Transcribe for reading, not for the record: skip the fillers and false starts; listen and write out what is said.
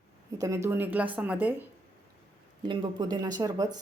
इथं मी दोन्ही ग्लासामध्ये लिंबू पुदिना सरबत.